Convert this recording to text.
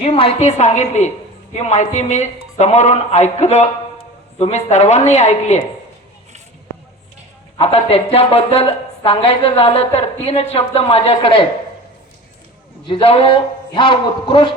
जी माहिती सांगितली ती माहिती मी समोरून ऐकलं, तुम्ही सर्वांनी ऐकली आहे. आता त्याच्याबद्दल सांगायचं झालं तर तीन शब्द माझ्याकडे आहेत. जिजाऊ ह्या उत्कृष्ट.